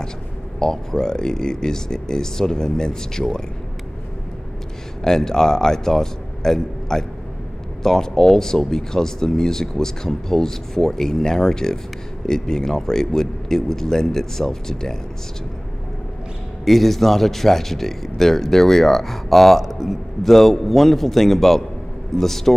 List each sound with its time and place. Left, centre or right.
0.6 s speech: centre
5.0 s speech: centre
16.6 s speech: centre